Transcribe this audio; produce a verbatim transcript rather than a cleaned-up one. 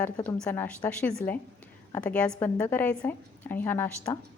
अर्थ तुमचा नाश्ता शिजला आहे. आता गॅस बंद करायचा आहे आणि हा नाश्ता.